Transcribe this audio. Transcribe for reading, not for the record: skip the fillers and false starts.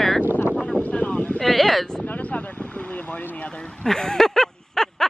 It's 100% honest. It is. Notice how they're completely avoiding the other 30, 40 feet of deer.